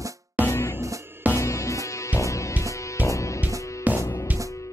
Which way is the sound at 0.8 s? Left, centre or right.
Right.